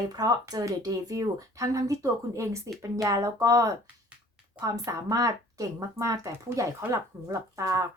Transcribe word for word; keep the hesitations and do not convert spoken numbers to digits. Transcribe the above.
เพราะเจอ The Devil ทั้งทั้งที่ตัวคุณเองสติปัญญาแล้วก็ ความสามารถเก่งมากๆ แต่ผู้ใหญ่เขาหลับหูหลับตา